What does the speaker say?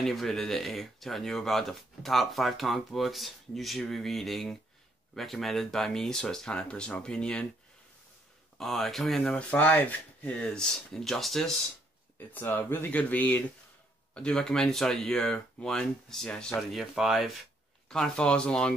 Video today telling you about the top 5 comic books you should be reading, recommended by me, so it's kind of personal opinion. Coming in number 5 is Injustice. It's a really good read. I do recommend you start at year 1. See, I started year 5. Kind of follows along.